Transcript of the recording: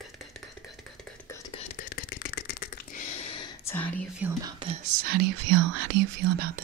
Good, good, good, good, good, good, good, good, good, good, good, good, good, good. So how do you feel about this? How do you feel? How do you feel about this?